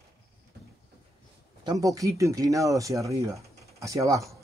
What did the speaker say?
Está un poquito inclinado hacia arriba, hacia abajo.